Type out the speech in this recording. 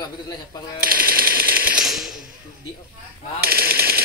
Sabi ko na siya pang di. Ah, okay.